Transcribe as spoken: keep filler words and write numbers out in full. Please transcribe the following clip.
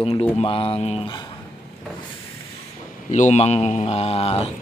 Yung lumang lumang uh,